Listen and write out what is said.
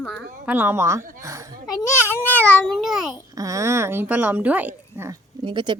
ป้าล้อมเหรอ เนี่ยแม่เรามันด้วย นี่ป้าล้อมด้วยนะนี่ก็จะ